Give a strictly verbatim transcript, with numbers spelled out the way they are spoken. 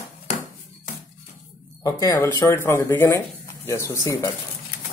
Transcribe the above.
Okay, I will show it from the beginning just to see that.